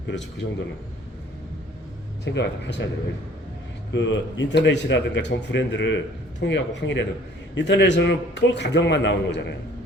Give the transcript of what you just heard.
그렇죠. 그 정도는 생각하셔야 돼요. 그 인터넷이라든가 전 브랜드를 통해 갖고 확인해도 인터넷에서는 볼 가격만 나오는 거잖아요.